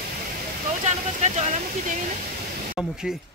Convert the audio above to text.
कौ जानुपर्छ ज्वालामुखी देवीले। ज्वालामुखी।